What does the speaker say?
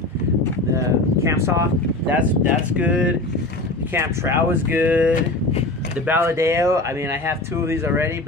The Camp Soft, that's good. The Camp Trow is good. The Baladeo, I mean, I have two of these already,